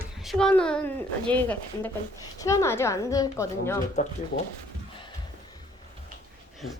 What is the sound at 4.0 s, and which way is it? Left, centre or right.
Speech, left.